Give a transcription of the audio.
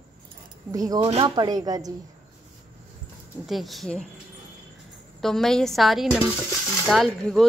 भिगोना पड़ेगा जी। देखिए, तो मैं ये सारी दाल भिगो।